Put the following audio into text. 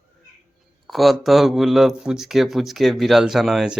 কতগুলো পুচকে পুচকে বিড়াল ছানা হয়েছে।